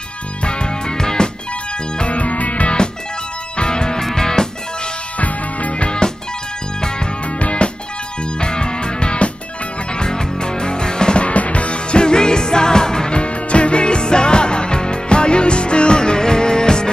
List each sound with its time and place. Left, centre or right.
0.4 s music: left
2.0 s music: left
3.5 s music: left
5.2 s music: left
5.8 s music: left
7.3 s music: left
8.4 s music: left
11.2 s music: left
13.1 s music: left